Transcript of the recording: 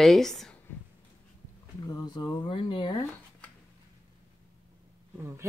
Base goes over in there. Okay.